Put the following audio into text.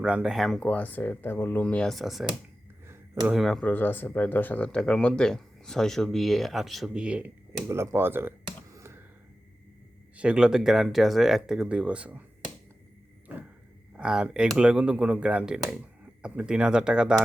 ব্র্যান্ডের হ্যামকো আছে, তারপর লুমিয়াস আছে, রহিমা প্রোজ আছে। প্রায় 10,000 টাকার মধ্যে 600 বিএ, 800 বিএ এগুলো পাওয়া যাবে। সেগুলোতে গ্যারান্টি আছে 1 থেকে 2 বছর। আর এগুলোর কিন্তু কোনো গ্যারান্টি নেই। আপনি 3,000 টাকা দাম।